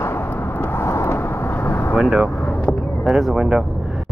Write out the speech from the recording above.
Window. That is a window.